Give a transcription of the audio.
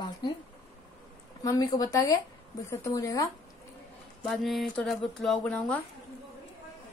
बाकी मम्मी को बता के बस खत्म हो जाएगा। बाद में थोड़ा बहुत व्लॉग बनाऊंगा।